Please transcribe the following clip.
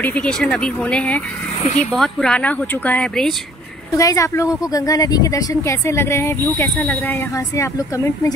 Modification अभी होने हैं क्योंकि बहुत पुराना हो चुका है ब्रिज। तो गाइज आप लोगों को गंगा नदी के दर्शन कैसे लग रहे हैं, व्यू कैसा लग रहा है यहाँ से, आप लोग कमेंट में।